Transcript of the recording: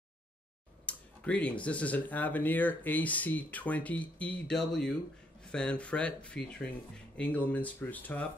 Greetings, this is an Avenir AC20 EW fan fret featuring Engelmann spruce top.